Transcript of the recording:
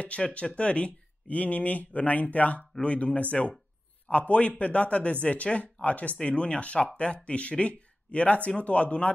Cercetării inimii înaintea lui Dumnezeu. Apoi, pe data de 10 a acestei luni a șaptea, Tișri, era ținută o adunare.